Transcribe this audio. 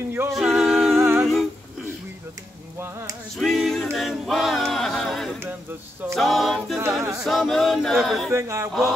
In your eyes, sweeter than wine, sweeter than wine, softer than the summer night. Everything I want.